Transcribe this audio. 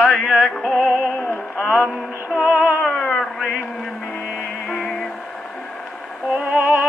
Echo answering me.